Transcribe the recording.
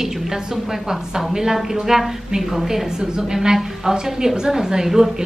Chúng ta xung quanh khoảng 65 kg mình có thể là sử dụng em này. Có chất liệu rất là dày luôn. Cái